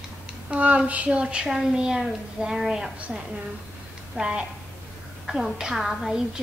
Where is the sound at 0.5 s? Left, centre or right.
Right; by 2.9 s centre.